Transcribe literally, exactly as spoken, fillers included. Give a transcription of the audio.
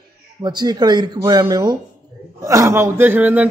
వచ్చి ఇక్కడ ఇరుక్కుపోయాం మేము. మా ఉద్దేశం ఏంటంటే.